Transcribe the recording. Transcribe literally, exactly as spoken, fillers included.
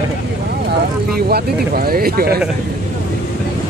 Liwat iki bae.